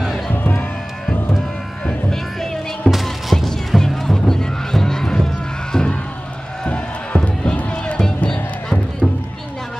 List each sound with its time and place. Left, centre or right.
0.3 s music: left
1.9 s music: centre; by 8.3 s left
8.3 s music: centre